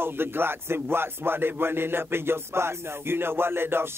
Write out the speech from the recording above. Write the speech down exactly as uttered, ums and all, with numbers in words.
Hold the Glocks and rocks while they running up in your spots. You know I let off.